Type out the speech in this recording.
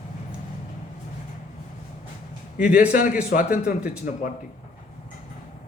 ఈ దేశానికి స్వాతంత్రం తెచ్చిన పార్టీ.